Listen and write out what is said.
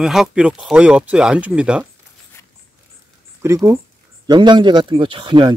화학비료 거의 없어요. 안 줍니다. 그리고 영양제 같은 거 전혀 안